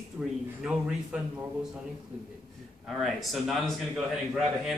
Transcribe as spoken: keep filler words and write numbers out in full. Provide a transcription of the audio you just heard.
Three, no refund, marbles not included. All right, so Nana's gonna go ahead and grab a hand.